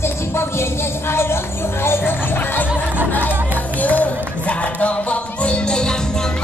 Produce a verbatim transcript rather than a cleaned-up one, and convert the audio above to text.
Chcę ci powiedzieć I love you, I love you, I love you, I love you. Za tobą pójdę jak na